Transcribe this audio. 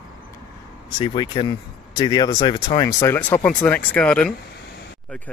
See if we can do the others over time. So let's hop on to the next garden. Okay.